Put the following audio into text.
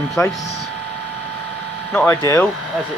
In place. Not ideal, as it